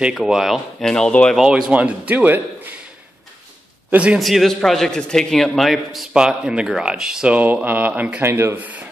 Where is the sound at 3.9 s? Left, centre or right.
Right.